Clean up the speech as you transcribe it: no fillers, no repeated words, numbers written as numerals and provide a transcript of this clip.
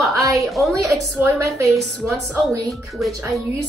I only exfoliate my face once a week, which I use